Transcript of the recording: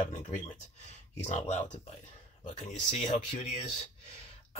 An agreement. He's not allowed to bite. But can you see how cute he is?